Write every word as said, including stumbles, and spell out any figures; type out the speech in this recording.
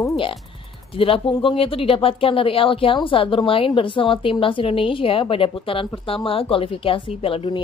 Cedera punggung itu didapatkan dari Elkan saat bermain bersama timnas Indonesia pada putaran pertama kualifikasi Piala Dunia.